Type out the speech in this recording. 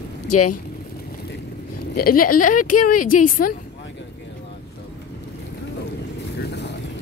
Jay. Let her carry it, Jason. I'm gonna get in a lot of trouble. No, you're not.